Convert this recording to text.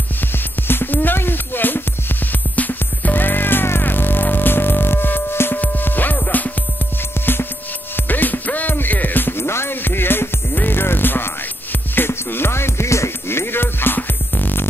98. Yeah! Well done. Big Ben is 98 meters high. It's 98 meters high.